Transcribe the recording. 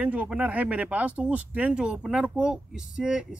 trench opener है मेरे पास, तो उस ट्रेंच ओपनर को इससे इस